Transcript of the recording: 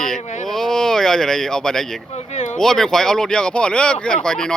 อีก โอ้ย เอาจั่งใดอีก เอาปานใดอีก โอ้ย แม่นข่อยเอาโลเดียวก็พอเด้อ เฮือนข่อยน้